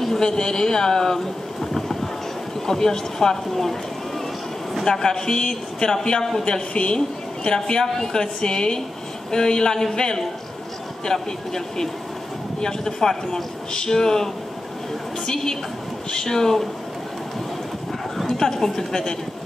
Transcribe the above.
De vedere, pe copii ajută foarte mult. Dacă ar fi terapia cu delfini, terapia cu căței, e la nivelul terapiei cu delfini. Îi ajută foarte mult. Și psihic și din toate punctele de vedere.